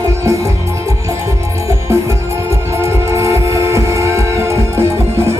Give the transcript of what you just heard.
(no speech)